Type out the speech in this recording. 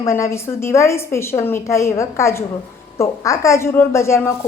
બનાવીશું દિવાળી સ્પેશિયલ મીઠાઈ એવા કાજુ રોલ. તો આ કાજુ રોલ બજારમાં ખૂબ